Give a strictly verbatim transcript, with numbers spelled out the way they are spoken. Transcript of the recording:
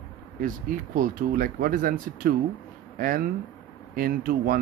is equal to, like, what is N C two? N into one.